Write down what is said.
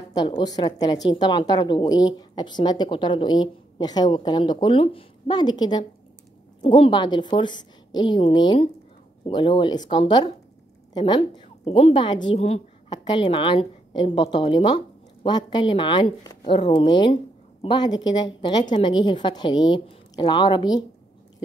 حتى الأسرة ال30. طبعا طردوا إيه أبسماتك وطردوا إيه نخاوي والكلام ده كله. بعد كده جم بعد الفرس اليونان اللي هو الإسكندر، تمام. وجم بعديهم هتكلم عن البطالمة وهتكلم عن الرومان، وبعد كده لغاية لما جه الفتح الايه العربي.